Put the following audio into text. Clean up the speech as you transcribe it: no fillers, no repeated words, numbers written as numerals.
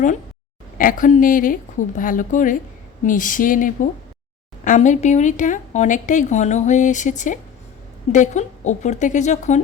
এখন নেড়ে খুব ভালো করে মিশিয়ে নেব। আমের পিউরিটা অনেকটাই ঘন হয়ে এসেছে। দেখুন, উপর থেকে যখন